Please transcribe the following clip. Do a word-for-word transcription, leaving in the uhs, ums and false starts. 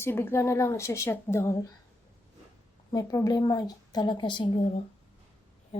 Kasi bigla na lang nagsha-shutdown. May problema talaga siguro.